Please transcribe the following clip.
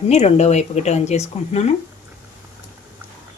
రెండో వైపుకి టర్న్ చేసుకుంటున్నాను.